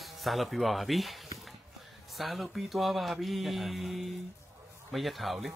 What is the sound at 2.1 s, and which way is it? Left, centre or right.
Speech, centre.